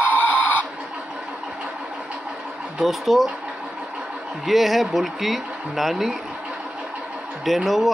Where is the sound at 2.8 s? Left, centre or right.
Centre.